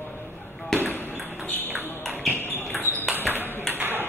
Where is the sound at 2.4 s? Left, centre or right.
Left.